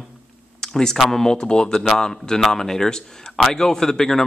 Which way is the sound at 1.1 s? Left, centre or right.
Centre.